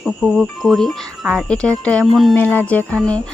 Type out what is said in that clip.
উপভোগ করি। আর এটা একটা এমন মেলা যেখানে।